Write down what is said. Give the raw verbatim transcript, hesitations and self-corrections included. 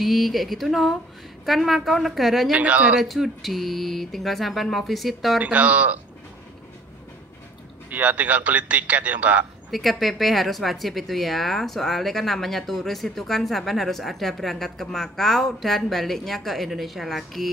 Kayak gitu no. Kan Makau negaranya Tinggal- negara judi. Tinggal sampean mau visitor, Tinggal, iya, tinggal beli tiket ya, Mbak. Tiket P P harus wajib itu ya. Soalnya kan namanya turis itu kan sampean harus ada berangkat ke Makau dan baliknya ke Indonesia lagi.